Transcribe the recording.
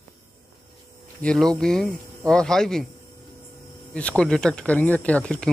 ये low beam और high beam, इसको डिटेक्ट करेंगे कि आखिर क्यों।